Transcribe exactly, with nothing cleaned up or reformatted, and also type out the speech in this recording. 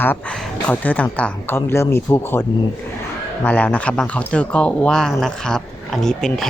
ครับเคาน์เตอร์ต่างๆ ก็เริ่มมีผู้คน มาแล้วนะครับ บางเคาน์เตอร์ก็ว่างนะครับ อันนี้เป็นแถ